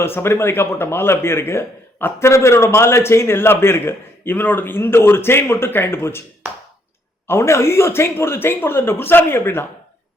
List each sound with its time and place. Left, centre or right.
0.0 s speech: left
7.3 s speech: left